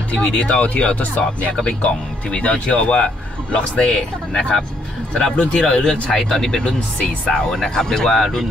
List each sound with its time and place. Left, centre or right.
0.1 s speech: left
6.0 s speech: centre